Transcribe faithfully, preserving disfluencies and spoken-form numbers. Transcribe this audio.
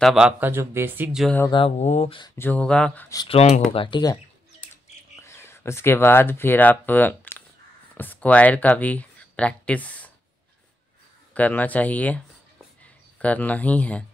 तब आपका जो बेसिक जो होगा वो जो होगा स्ट्रॉन्ग होगा, ठीक है। उसके बाद फिर आप स्क्वायर का भी प्रैक्टिस करना चाहिए, करना ही है।